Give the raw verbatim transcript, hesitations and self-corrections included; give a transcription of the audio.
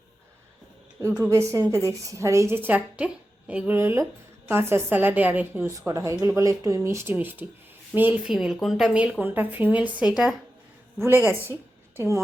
ইউটিউবে সেদিনকে দেখছি। আর এই যে চারটে, এগুলো হলো কাঁচা স্যালাডে আরে ইউজ করা হয়। এগুলো বলে একটু মিষ্টি মিষ্টি, মেল ফিমেল, কোনটা মেল কোনটা ফিমেল সেটা ভুলে গেছি ঠিক।